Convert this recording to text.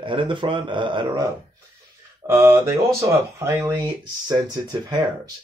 And in the front? I don't know. They also have highly sensitive hairs.